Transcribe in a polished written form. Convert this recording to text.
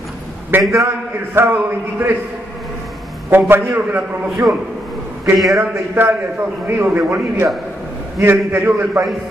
Vendrán el sábado 23 compañeros de la promoción que llegarán de Italia, de Estados Unidos, de Bolivia y del interior del país.